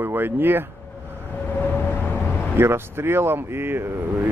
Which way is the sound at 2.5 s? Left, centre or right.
Right.